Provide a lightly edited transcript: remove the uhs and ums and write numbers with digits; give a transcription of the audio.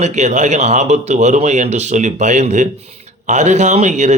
ஏதாவது ஆபத்து வருமோ என்று சொல்லி பயந்து அருகாமை.